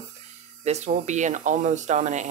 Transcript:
This will be an almost dominant